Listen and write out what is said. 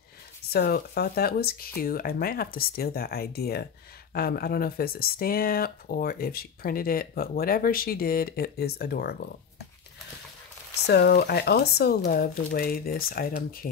So thought that was cute. I might have to steal that idea. I don't know if it's a stamp or if she printed it, but whatever she did, it is adorable. So I also love the way this item came.